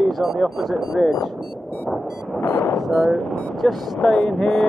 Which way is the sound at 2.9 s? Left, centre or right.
Centre.